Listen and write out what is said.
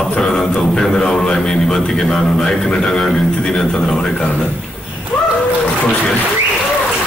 ಆಪ್ತರಾದಂಥ ಉಪೇಂದ್ರ ಅವರು, I mean, ಇವತ್ತಿಗೆ ನಾನು ನಾಯಕ ನಟನಾಗಿ ನಿಂತಿದ್ದೀನಿ ಅಂತಂದ್ರೆ ಅವರೇ ಕಾರಣ. Of course, yes.